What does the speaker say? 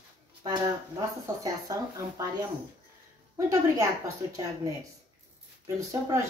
Para nossa associação Amparo e Amor. Muito obrigado, pastor Tiago Neves, pelo seu projeto.